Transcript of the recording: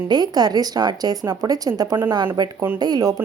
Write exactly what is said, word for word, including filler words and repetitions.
Curry start చేసినప్పుడు చింతపండు నానబెట్టుకుంటే ఈ లోపు.